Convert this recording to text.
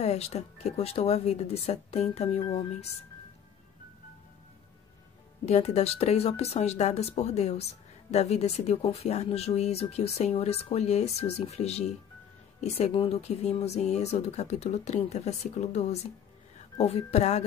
Esta que custou a vida de 70.000 homens. Diante das três opções dadas por Deus, Davi decidiu confiar no juízo que o Senhor escolhesse os infligir. E segundo o que vimos em Êxodo capítulo 30, versículo 12, houve praga.